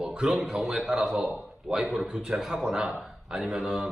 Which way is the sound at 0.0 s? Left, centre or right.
Centre.